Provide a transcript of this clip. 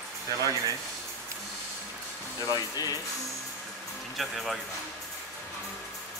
대박이네. 대박이지? 진짜 대박이다.